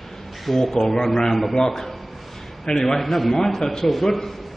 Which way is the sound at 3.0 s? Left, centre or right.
Centre.